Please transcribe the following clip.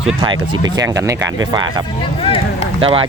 สุดท้ายก็สิไปแข่งกันในการไฟฟ้าครับ แต่ว่า